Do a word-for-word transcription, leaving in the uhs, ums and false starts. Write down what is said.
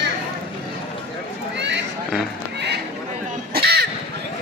ಹಾಂ.